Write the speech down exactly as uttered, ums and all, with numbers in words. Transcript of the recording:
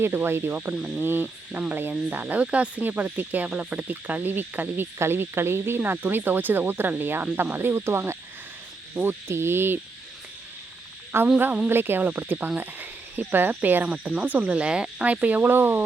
ID open பண்ணி நம்மளை எந்த அளவுக்கு அசிங்கப்படுத்தி, கேவலப்படுத்தி, கழுவி கழுவி கழுவி கழுவி, நான் துணி துவைச்சதை ஊற்றுறேன் இல்லையா, அந்த மாதிரி ஊற்றுவாங்க. ஊற்றி அவங்க அவங்களே கேவலப்படுத்திப்பாங்க. இப்போ பேரை மட்டும்தான் சொல்லலை. நான் இப்போ எவ்வளோ.